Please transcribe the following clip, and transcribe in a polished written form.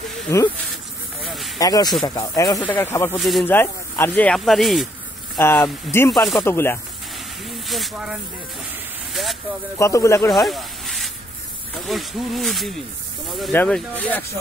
1100 টাকা। 1100 টাকার খাবার প্রতিদিন যায়। আর যে আপনারই ডিম পান কতগুলা? কতগুলা করে হয়? শুরু।